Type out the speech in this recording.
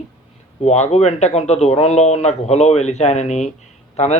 వాగు వెంట కొంత దూరంలో ఉన్న గుహలో వెలిశానని, తన.